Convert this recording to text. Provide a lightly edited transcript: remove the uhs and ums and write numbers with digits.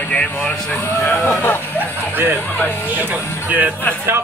Game, honestly. Yeah. Yeah. That's how.